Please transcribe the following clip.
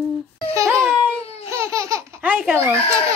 Hi! Hi kamo.